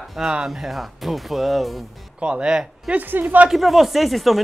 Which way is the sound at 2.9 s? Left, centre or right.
Right.